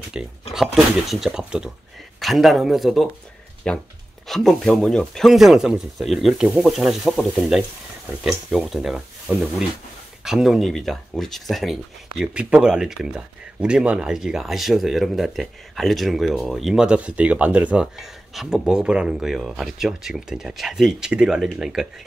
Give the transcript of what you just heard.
줄게요. 밥도둑이에요. 진짜 밥도둑. 간단하면서도 그냥 한번 배우면요 평생을 써먹을 수 있어요. 이렇게 홍고추 하나씩 섞어도 됩니다. 이렇게 요거부터 내가 오늘 우리 감독님이자 우리 집사람이 이 비법을 알려줄 겁니다. 우리만 알기가 아쉬워서 여러분들한테 알려주는 거요. 입맛 없을 때 이거 만들어서 한번 먹어보라는 거요. 알았죠? 지금부터 이제 자세히 제대로 알려주려니까.